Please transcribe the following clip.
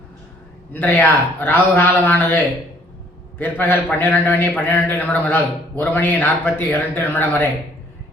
இன்றைய ராகு காலமானது பிற்பகல் 12 மணி 12 நிமிடம் முதல் 1 மணி 42 நிமிடம் வரை.